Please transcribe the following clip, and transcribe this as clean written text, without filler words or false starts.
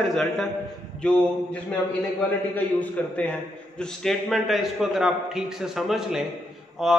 Result है जो जिसमें हम इनइक्वालिटी का यूज़ करते हैं। जो स्टेटमेंट है इसको अगर आप ठीक से समझ लें और।